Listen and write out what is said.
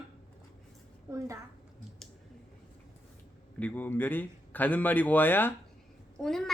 온다. 그리고 은별이 가는 말이 고와야 오는.